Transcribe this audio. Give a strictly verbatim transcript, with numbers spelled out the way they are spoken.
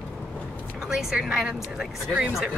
Only certain items, it like screams it.